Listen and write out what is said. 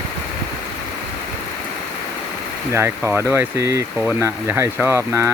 ยายขอด้วยสิโคลนอ่ะ ยายชอบนะ